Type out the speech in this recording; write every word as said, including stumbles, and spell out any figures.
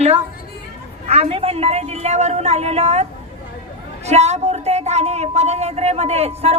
Hello, आम्ही भंडारा जिल्ह्यावरून आलेलो आहोत. शहापूर ते ठाणे पदयात्रेमध्ये सर्व.